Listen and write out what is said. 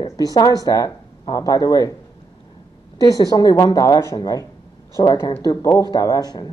Besides that, by the way, this is only one direction, right? So I can do both directions.